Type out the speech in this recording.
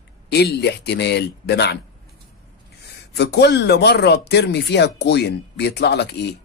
الاحتمال. بمعنى في كل مرة بترمي فيها ال coin بيطلع لك إيه؟